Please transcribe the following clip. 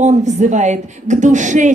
Он взывает к душе.